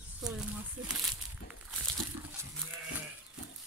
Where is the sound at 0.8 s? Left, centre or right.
Centre.